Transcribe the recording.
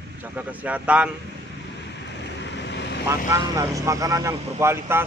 Jaga kesehatan, makan harus makanan yang berkualitas.